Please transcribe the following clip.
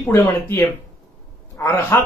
पुढे म्हणतीये, अर्हा.